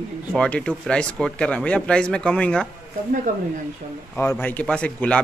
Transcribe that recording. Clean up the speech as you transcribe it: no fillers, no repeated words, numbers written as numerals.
42 price quote कर रहे हैं भैया, प्राइस में कम होगा? सब में कम रहेगा इंशाल्लाह। और भाई के पास एक गुलाब।